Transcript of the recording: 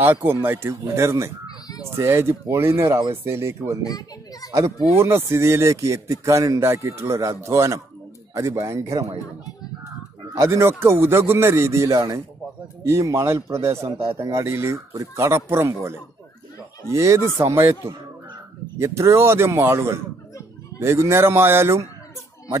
ആക്കും ഒന്നായിട്ട് വിടർന്ന് സ്റ്റേജ് പൊളിയുന്ന ഒരവസ്ഥയിലേക്ക് വന്ന് അത് പൂർണ്ണ സ്ഥിതിയിലേക്ക് എത്തിക്കാനുണ്ടാക്കിയിട്ടുള്ള ഒരു അധ്വാനം അത് ഭയങ്കരമായിരുന്നു. അതിനൊക്കെ ഉതകുന്ന രീതിയിലാണ് ഈ മണൽ പ്രദേശം താഴത്തങ്ങാടിയിൽ ഒരു കടപ്പുറം പോലെ ഏത് സമയത്തും എത്രയോ അധികം ആളുകൾ വൈകുന്നേരമായാലും.